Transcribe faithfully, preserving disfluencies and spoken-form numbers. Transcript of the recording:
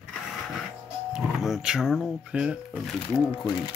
The Charnel Pit of the Ghoul Queen.